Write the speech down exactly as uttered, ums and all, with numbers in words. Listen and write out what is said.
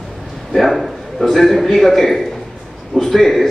¿Ya? Entonces esto implica que ustedes